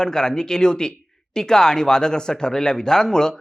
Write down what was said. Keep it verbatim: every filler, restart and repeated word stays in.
केली होती. टीका आणि वादग्रस्त ठरलेल्या विधानांमुळे.